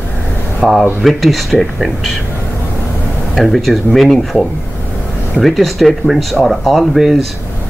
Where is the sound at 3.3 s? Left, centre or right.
Centre.